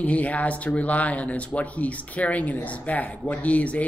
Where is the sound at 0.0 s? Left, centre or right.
Left.